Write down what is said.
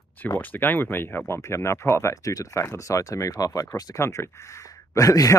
to watch the game with me at 1 p.m. Now, part of that is due to the fact I decided to move halfway across the country. But the